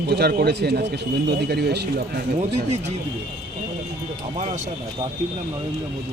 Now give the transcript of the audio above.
প্রচার করেছেন, আজকে শুভেন্দু অধিকারীও এসেছিল আপনার হয়ে প্রচারে। মোদিজি জিতবে, আমার আশা না, প্রার্থীর নাম নরেন্দ্র মোদী।